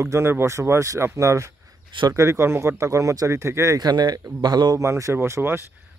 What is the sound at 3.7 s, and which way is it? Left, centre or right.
Speech, right.